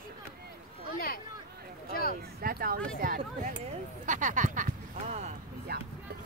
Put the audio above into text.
Lynette. Joe. That's Ollie's dad. That is? Ah. Yeah.